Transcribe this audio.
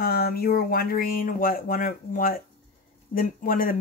You were wondering what one of the